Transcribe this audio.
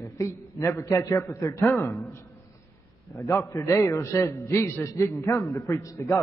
Their feet never catch up with their tongues. Dr. Dale said Jesus didn't come to preach the gospel.